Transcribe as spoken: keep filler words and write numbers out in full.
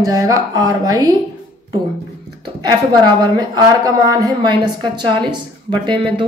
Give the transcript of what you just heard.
जाएगा R by two. तो F बराबर में आर का मान है माइनस का चालीस बटे में दो।